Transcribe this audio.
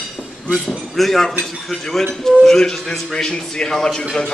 Who's really in our place, who could do it, was really just an inspiration to see how much you could.